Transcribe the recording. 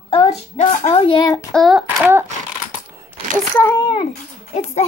Oh, no, oh yeah. It's the hand. It's the